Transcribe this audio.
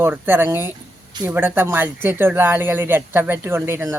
പുറത്തിറങ്ങി ഇവിടുത്തെ മത്സ്യത്തൊഴിലാളികൾ രക്ഷപ്പെട്ടുകൊണ്ടിരുന്നത്.